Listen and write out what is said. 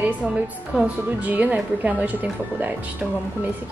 Esse é o meu descanso do dia, né? Porque à noite eu tenho faculdade. Então vamos comer esse aqui.